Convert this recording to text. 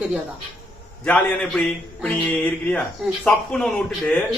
தெரியாதா? ஜாலியான எப்படி இப்ப நீ இருக்கிறியா? சப்புன்னு ஒண்ணு விட்டுட்டு.